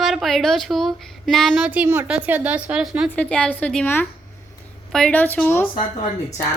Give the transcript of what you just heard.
વાર પડ્યો છું. નાનોથી મોટો થયો, 10 વર્ષનો થયો ત્યાર સુધીમાં પડ્યો છું. 6-7 વાર નહીં, ચાર.